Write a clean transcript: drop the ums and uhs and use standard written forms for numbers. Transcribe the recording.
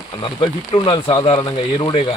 40 ఫీట్లు ఉండాలి సాధారణంగా ఏ రోడే కానీ.